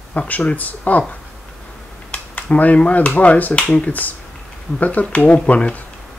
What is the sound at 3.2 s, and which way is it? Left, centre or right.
Speech, left.